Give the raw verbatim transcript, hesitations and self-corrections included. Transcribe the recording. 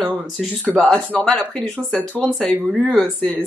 Hein. C'est juste que bah c'est normal, après les choses ça tourne, ça évolue, c'est.